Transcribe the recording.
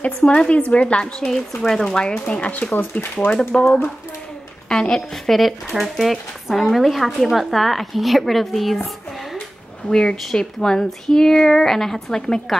It's one of these weird lampshades where the wire thing actually goes before the bulb, and it fitted perfect. So I'm really happy about that. I can get rid of these weird shaped ones here, and I had to like MacGyver.